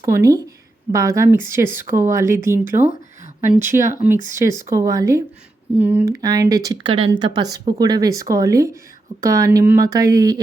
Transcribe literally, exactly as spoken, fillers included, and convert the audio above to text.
కొని బాగా మిక్స్ చేసుకోవాలి. దీంట్లో మంచిగా మిక్స్ చేసుకోవాలి. అండ్ చిటికెడంత పసుపు కూడా వేసుకోవాలి. ఒక నిమ్మకాయ.